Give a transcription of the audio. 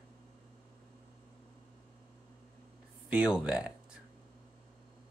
Feel that.